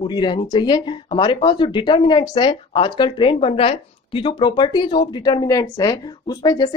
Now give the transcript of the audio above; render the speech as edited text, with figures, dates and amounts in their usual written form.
पूरी रहनी चाहिए। हमारे पास जो डिटर्मिनेंट्स है, आजकल ट्रेंड बन रहा है कि जो properties of determinants है उसमें जैसे